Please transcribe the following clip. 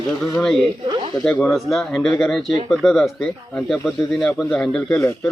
तसं नाही आहे, तर त्या घोणसला हँडल करण्याची एक पद्धत असते आणि त्या पद्धतीने आपण जर हँडल केलं तर.